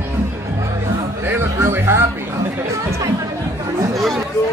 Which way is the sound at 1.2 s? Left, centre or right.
Right.